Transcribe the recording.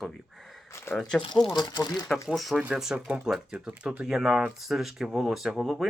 Частково розповів також, що йде вже в комплекті. Тут є на стрижки волосся голови.